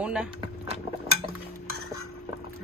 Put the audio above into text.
Una.